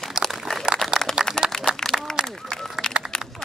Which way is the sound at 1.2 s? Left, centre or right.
Centre.